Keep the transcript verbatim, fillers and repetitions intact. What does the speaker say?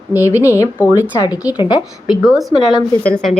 നെവിനെയും പൊളിച്ചടുക്കിയിട്ടുണ്ട്. Big boss Malayalam season seven.